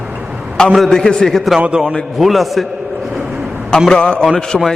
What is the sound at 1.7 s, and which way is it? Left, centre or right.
Speech, centre.